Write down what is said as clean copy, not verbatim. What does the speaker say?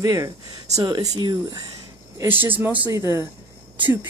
So if you, it's just mostly the two.